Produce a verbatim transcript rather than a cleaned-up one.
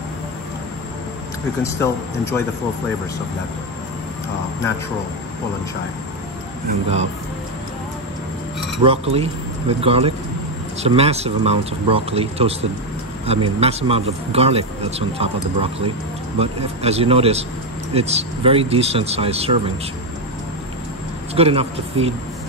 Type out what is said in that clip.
You can still enjoy the full flavors of that uh, natural Poland chai. And uh, broccoli with garlic. It's a massive amount of broccoli toasted, I mean, massive amount of garlic that's on top of the broccoli. But if, as you notice, it's very decent sized servings. It's good enough to feed.